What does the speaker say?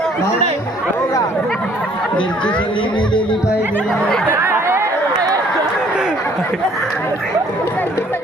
घरची सगळी मेलेली पाहिजे.